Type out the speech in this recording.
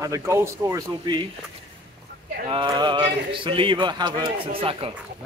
And the goal scorers will be Saliba, Havertz and Saka.